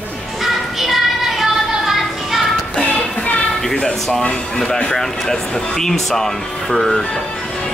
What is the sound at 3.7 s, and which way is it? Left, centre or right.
Speech, left.